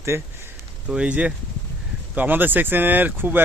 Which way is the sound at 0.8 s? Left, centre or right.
Centre.